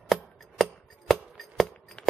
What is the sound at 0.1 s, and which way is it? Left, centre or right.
Chopping, centre.